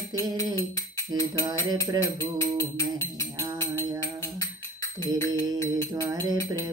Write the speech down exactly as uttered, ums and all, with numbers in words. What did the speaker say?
तेरे द्वार प्रभु मैं आया, तेरे द्वार प्रभु।